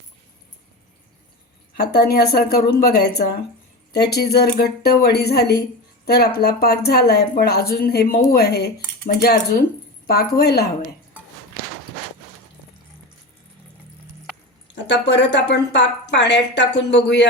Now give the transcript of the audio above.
हाताने असा करून बघायचा. त्याची जर घट्ट वडी झाली तर आपला पाक झाला आहे, पण अजून हे मऊ आहे, म्हणजे अजून पाक व्हायला हवा आहे. आता परत आपण पाक पाण्यात टाकून बघूया.